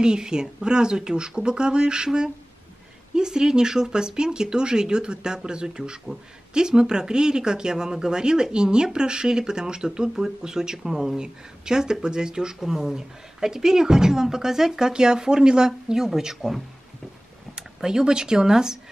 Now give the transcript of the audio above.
Лифе в разутюжку боковые швы. И средний шов по спинке тоже идет вот так в разутюжку. Здесь мы проклеили, как я вам и говорила, и не прошили, потому что тут будет кусочек молнии. Участок под застежку молнии. А теперь я хочу вам показать, как я оформила юбочку. По юбочке у нас